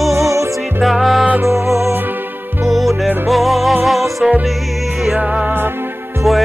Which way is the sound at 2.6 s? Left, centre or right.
Centre.